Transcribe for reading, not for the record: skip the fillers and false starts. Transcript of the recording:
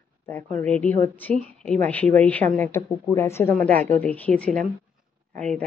তো এখন রেডি হচ্ছি। এই মাসির বাড়ির সামনে একটা পুকুর আছে, তোমাদের আগেও দেখিয়েছিলাম। আর এই।